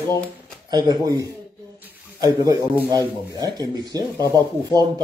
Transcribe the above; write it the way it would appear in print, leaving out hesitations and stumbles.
Ko, ʻai ko e foʻi, ʻai pē ko ē ʻi ʻolunga ai mo meʻa, ē, ke mix, ē, pea kapau fuʻu fonu.